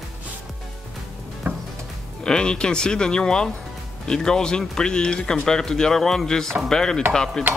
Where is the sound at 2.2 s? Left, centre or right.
Centre.